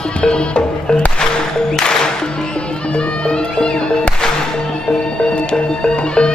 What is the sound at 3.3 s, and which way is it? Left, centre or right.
Music, left.